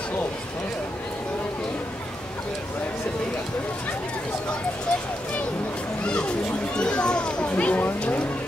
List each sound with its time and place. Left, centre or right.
6.8 s children playing: centre